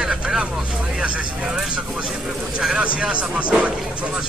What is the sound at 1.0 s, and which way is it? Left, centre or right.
Speech, right.